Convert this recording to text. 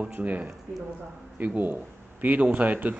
중에 be동사. 이고 be동사의 뜻.